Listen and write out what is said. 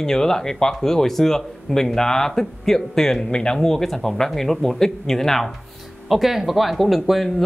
Nhớ lại cái quá khứ hồi xưa mình đã tiết kiệm tiền, mình đã mua cái sản phẩm Redmi Note 4X như thế nào. Ok, và các bạn cũng đừng quên.